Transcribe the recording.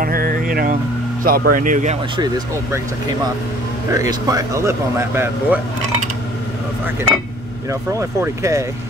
Her, you know, it's all brand new. Again, I want to show you this old brackets that came off. There is quite a lip on that bad boy. You know, if I can, you know, for only 40K.